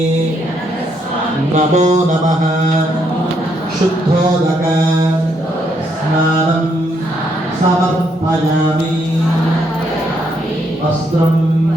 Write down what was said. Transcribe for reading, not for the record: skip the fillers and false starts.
నమో నమః. శుద్ధోదక స్నానం సమర్పయామి. వస్త్రం.